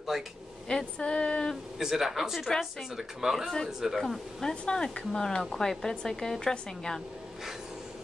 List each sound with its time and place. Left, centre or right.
0.1 s speech: centre
0.7 s a sound: centre
1.8 s speech: centre
4.0 s speech: centre